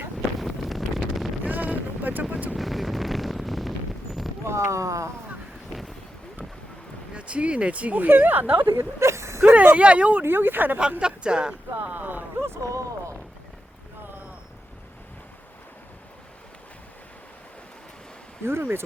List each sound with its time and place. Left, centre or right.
0.3 s wind noise: centre
1.5 s boat: right
2.3 s vehicle: right
2.6 s vehicle: centre
4.4 s speech: right
5.7 s a sound: centre
7.1 s speech: centre
8.7 s a sound: right
9.6 s speech: right
10.2 s speech: right
11.0 s speech: centre
11.8 s speech: right
12.6 s speech: right
18.4 s speech: right